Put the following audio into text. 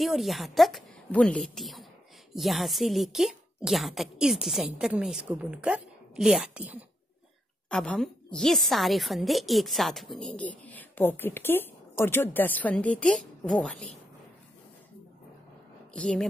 और यहाँ तक बुन लेती हूँ। यहाँ से लेके यहाँ तक इस डिजाइन तक मैं इसको बुनकर ले आती हूँ। अब हम ये सारे फंदे एक साथ बुनेंगे पॉकेट के, और जो 10 फंदे थे वो वाले। ये मैं।